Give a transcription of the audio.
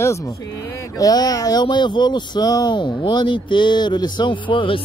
Mesmo? Chegam, É uma evolução, o ano inteiro. Eles são.